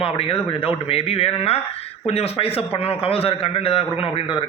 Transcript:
அப்படிங்கிறது கொஞ்சம் doubt. Maybe வேணும்னா கொஞ்சம் ஸ்பைஸ் அப் பண்ணணும், கமல் சார் கண்டென்ட் ஏதாவது கொடுக்கணும் அப்படின்றதுக்காக.